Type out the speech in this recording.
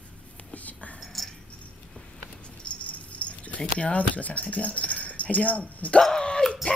いしょ。いくよ、藤子さん、いくよ。いくよ、ゴーいった。